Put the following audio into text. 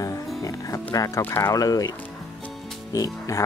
เนี่ยครับรากขาวๆเลย นี่นะครับ